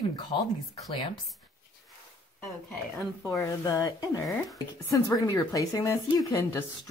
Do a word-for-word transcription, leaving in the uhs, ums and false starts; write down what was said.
Even call these clamps. Okay, and for the inner, since we're gonna be replacing this, you can destroy.